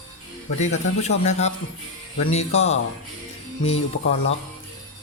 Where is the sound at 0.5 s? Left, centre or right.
Centre.